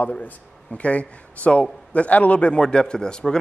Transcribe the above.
Is. Okay, so let's add a little bit more depth to this. We're